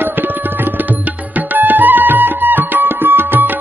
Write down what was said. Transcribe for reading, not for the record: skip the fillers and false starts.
(no speech)